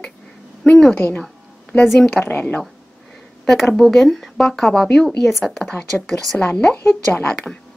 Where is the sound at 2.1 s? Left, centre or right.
Centre.